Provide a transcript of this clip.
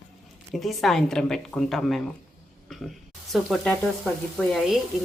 ఇది సాయంత్రం పెట్టుకుంటాం మేము. So potatoes మగ్గిపోయాయి.